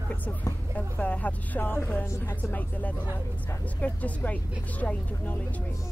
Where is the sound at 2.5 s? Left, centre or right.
Centre.